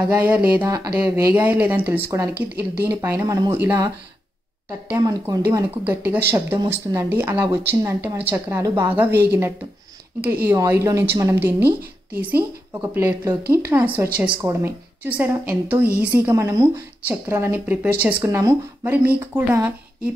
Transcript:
కాగాయా లేదా, అంటే వేగాయా లేదా అని తెలుసుకోవడానికి దీనిపైన మనము ఇలా తట్టామనుకోండి, మనకు గట్టిగా శబ్దం వస్తుందండి. అలా వచ్చిందంటే మన చక్రాలు బాగా వేగినట్టు. ఇంకా ఈ ఆయిల్లో నుంచి మనం దీన్ని తీసి ఒక ప్లేట్లోకి ట్రాన్స్ఫర్ చేసుకోవడమే. చూసారా, ఎంతో ఈజీగా మనము చక్రాలని ప్రిపేర్ చేసుకున్నాము. మరి మీకు కూడా ఈ